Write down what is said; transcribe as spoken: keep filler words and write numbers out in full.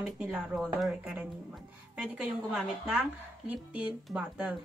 Nila roller karaniwan. Pwede kayong gumamit ng lip tint bottle.